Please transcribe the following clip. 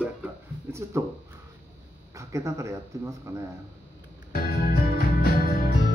ちょっとかけながらやってみますかね。